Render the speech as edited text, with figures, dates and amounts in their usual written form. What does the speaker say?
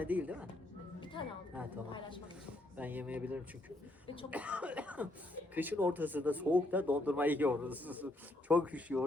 Değil, değil mi? Bir tane aldım. Ha, tamam. Paylaşmak için. Ben yemeyebilirim çünkü. Ve çok Kışın ortasında soğukta dondurma yiyoruz. Çok üşüyor.